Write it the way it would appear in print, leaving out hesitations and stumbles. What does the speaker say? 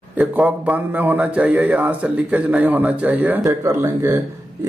ये कॉक बंद में होना चाहिए, यहाँ से लीकेज नहीं होना चाहिए, चेक कर लेंगे।